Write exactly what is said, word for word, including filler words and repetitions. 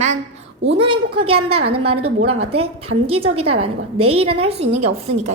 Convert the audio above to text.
오늘 행복하게 한다라는 말은 또 뭐랑 같아? 단기적이다라는 거야. 내일은 할 수 있는 게 없으니까.